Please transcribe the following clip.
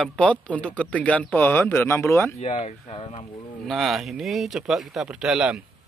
Pot untuk ketinggian pohon berapa? 60-an? Iya, kisaran 60. Nah, ini coba kita berdalam.